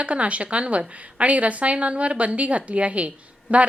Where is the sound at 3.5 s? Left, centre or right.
Right.